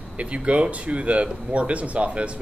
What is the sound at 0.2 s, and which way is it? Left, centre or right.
Speech, right.